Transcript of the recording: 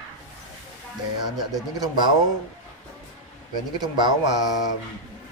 để nhận được những cái thông báo về những cái thông báo mà.